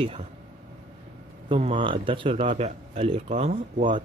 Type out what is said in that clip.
ثم الدرس الرابع الإقامة.